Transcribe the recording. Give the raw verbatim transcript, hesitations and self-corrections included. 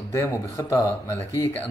قدامه بخطى ملكية كأنه.